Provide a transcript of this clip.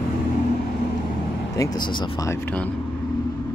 I think this is a 5-ton.